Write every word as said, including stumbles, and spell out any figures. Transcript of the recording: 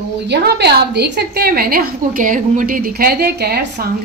तो यहाँ पे आप देख सकते हैं, मैंने आपको कैर घुमटी दिखाए थे, कैर सांग।